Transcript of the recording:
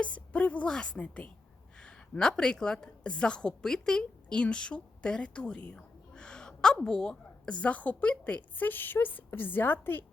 Привласнити. Наприклад, захопити іншу територію. Або захопити – це щось взяти.